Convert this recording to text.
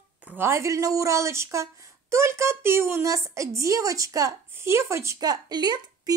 Правильно, Уралочка, только ты у нас девочка, фефочка лет.